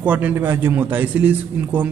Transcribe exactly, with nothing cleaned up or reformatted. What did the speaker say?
Quadrant में assume होता है, इसीलिए इनको हम।